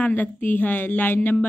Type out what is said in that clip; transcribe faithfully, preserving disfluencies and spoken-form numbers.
रखती है। Line number.